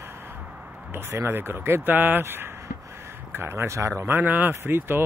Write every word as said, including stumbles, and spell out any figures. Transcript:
Docena de croquetas, calamares a la romana, frito.